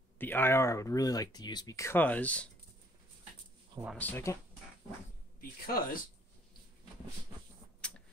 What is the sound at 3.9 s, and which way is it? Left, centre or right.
Speech, centre.